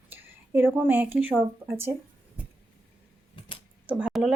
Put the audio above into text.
এরকম একই সব আছে। তো ভালো।